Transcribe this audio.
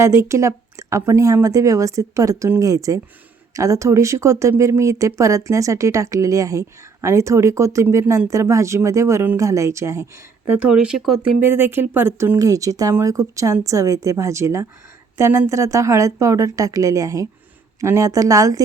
त्या देखील आपण ह्यामध्ये व्यवस्थित परतून घ्यायचे. आता थोडीशी कोथिंबीर मी इथे परतण्यासाठी टाकलेली आहे आणि थोडी कोथिंबीर नंतर भाजीमध्ये वरून घालायची आहे. तर थोडीशी कोथिंबीर देखील परतून घ्यायची, त्यामुळे खूप छान चव येते भाजीला. त्यानंतर आता हळद पावडर टाकलेली आहे आणि आता लाल.